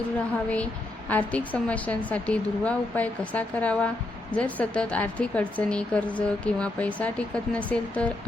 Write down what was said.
राहावे. आर्थिक समस्यांसाठी दुर्वा उपाय कसा करावा? जर सतत आर्थिक अडचणी, कर्ज किंवा पैसा टिकत नसेल तर.